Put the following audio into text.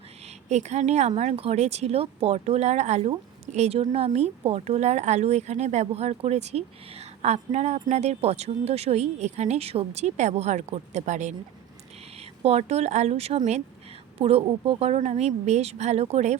এখানে আমার ঘরে ছিল পটল আর আলু, এই জন্য আমি পটল আর আলু এখানে ব্যবহার করেছি। আপনারা আপনাদের পছন্দসই এখানে সবজি ব্যবহার করতে পারেন। পটল আলু সমেত পুরো উপকরণ আমি বেশ ভালো করে।